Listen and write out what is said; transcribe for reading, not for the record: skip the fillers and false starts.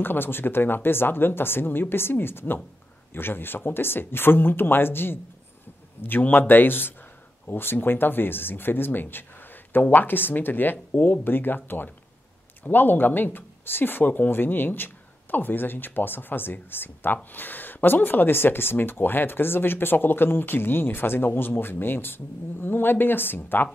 Nunca mais consigo treinar pesado, Leandro está sendo meio pessimista. Não, eu já vi isso acontecer. E foi muito mais de 1 a 10 ou 50 vezes, infelizmente. Então o aquecimento ele é obrigatório. O alongamento, se for conveniente, talvez a gente possa fazer sim, tá? Mas vamos falar desse aquecimento correto, porque às vezes eu vejo o pessoal colocando um quilinho e fazendo alguns movimentos. Não é bem assim, tá?